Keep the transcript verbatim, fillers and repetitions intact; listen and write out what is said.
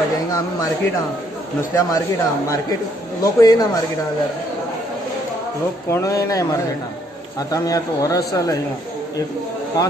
हिंगा आमी मार्केट आहा, नुस्त्या मार्केट आहा, मार्केट लोक येयना मार्केटान जाल्यार. लोक कोणूय येनाय मार्केटान. आतां आमी आतां वरस जालें हिंगा एक पांच.